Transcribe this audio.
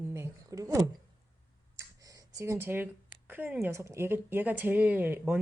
잎맥. 그리고 지금 제일 큰 녀석, 얘가 제일